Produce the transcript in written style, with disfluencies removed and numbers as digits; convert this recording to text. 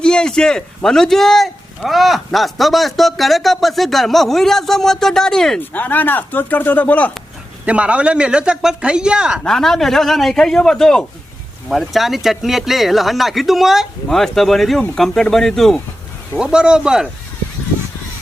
જઈએ છે મનુજી. નાસ્તો બાસ્તો કરે કે પછી ઘરમાં હુઈ રહ્યા છો મોતો ડાડીન? ના ના, નાસ્તો જ કરતો હતો, બોલો. તે મારા ઓલે મેલ્યો ચક પછી ખાઈ ગયા? ના ના, મેલ્યો છે, નહીં ખાઈ ગયો બધો. મરચાની ચટણી એટલે લહણ નાખ્યું તું મોય? મસ્ત બની ગયું, કમ્પ્લીટ બની તું. તો બરોબર.